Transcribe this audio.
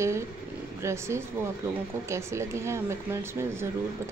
Dresses वो आप लोगों को कैसे लगे हैं, हमें कमेंट्स में ज़रूर।